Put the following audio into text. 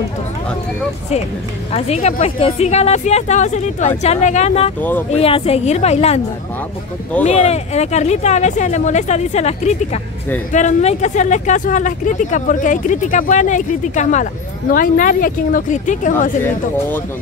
Sí. Así que pues que siga la fiesta, Joselito, a echarle ganas todo, pues. Y a seguir bailando. Vamos con todo. Mire, Carlita a veces le molesta, dice las críticas, sí. Pero no hay que hacerles caso a las críticas porque hay críticas buenas y críticas malas. No hay nadie a quien no critique, Joselito.